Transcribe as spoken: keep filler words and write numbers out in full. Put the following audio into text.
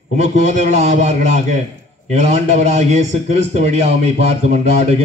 உமக்கு உகந்தவர்களாக ஆவார்களாக. எங்கள் ஆண்டவராகிய இயேசு கிறிஸ்து வழியாக உம்மை பார்த்து மன்றாடுகிறோம்.